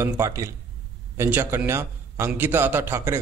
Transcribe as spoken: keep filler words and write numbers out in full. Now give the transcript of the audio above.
पाटील यांच्या कन्या अंकिता आता ठाकरे.